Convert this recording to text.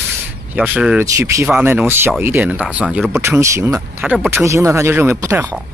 要是去批发那种小一点的大蒜，就是不成形的，他这不成形的，他就认为不太好。